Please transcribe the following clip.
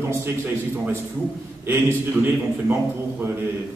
Penser que ça existe en rescue et une liste de données éventuellement pour les.